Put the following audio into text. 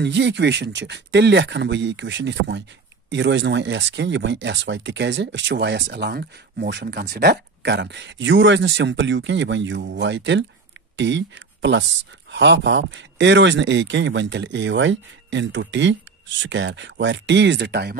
یہِ اِکویشن چھِ، تیٚلہِ لیکھن بہٕ یہِ اِکویشن یِتھ پٲٹھۍ۔ یہِ روزِ نہٕ وۄنۍ ایس کینٛہہ، یہِ بَنہِ ایس واے، تِکیازِ أسۍ چھِ وایَس along motion consider کران۔ یوٗ روزِ نہٕ سِمپل یوٗ کینٛہہ، یہِ بَنہِ یوٗ واے تیٚلہِ T plus half of A روزِ نہٕ اے کینٛہہ، یہِ بَنہِ تیٚلہِ A y into T square, where T is the time.